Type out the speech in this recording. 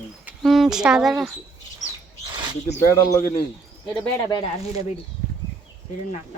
সাদা। এদিকে বেড়ার লগে নেই। এটা বেড়া বেড়া আর এটা বেড়ি, এটা না।